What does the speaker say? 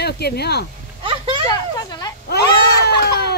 Ôi.